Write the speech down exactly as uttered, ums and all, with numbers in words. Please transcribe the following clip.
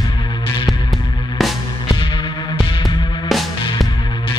(no speech)